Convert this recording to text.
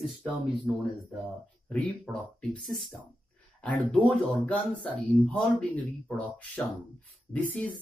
System is known as the reproductive system, and those organs are involved in reproduction. This is